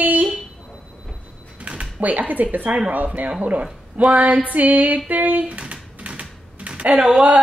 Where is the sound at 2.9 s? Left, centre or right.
Right.